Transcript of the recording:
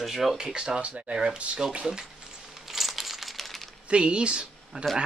As a result of Kickstarter, they were able to sculpt them. These, I don't know.